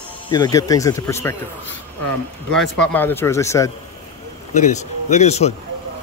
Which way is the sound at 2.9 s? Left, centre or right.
Centre.